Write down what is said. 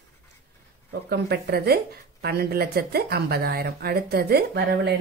ரொக்கம் பெற்றது 12,50,000. அடுத்தது வரவுல.